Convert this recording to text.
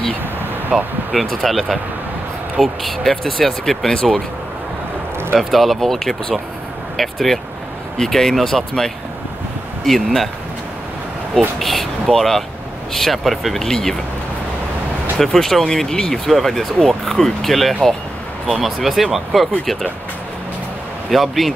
Ja, runt hotellet här. Och efter senaste klippen ni såg, efter alla valklipp och så, efter det gick jag in och satte mig inne och bara kämpade för mitt liv. För första gången i mitt liv så var jag faktiskt åksjuk, eller ja, vad säger man? Sjösjuk heter det. Jag blir inte